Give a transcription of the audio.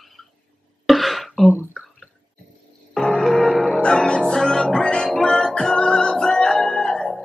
Oh my god. Love me till I break my cover.